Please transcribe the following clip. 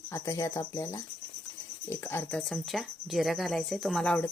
आता ह्यात आपल्याला एक अर्धा चमचा जिरा घालायचा आहे. तुम्हाला आवडत.